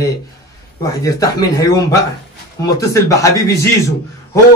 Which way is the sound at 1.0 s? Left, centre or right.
Centre.